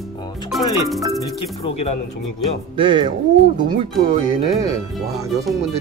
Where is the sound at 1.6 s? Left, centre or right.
Left.